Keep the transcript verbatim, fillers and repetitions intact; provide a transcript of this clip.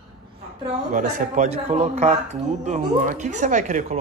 Tá pronto, daqui a Agora você pode pouco eu já vou arrumar colocar tudo, arrumar. O que que tudo, viu? você vai querer colocar?